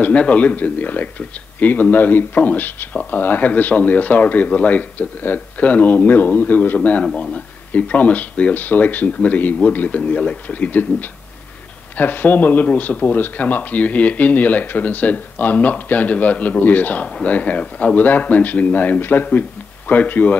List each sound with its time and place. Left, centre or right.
0.0 s speech: left